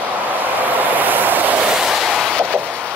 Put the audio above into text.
(no speech)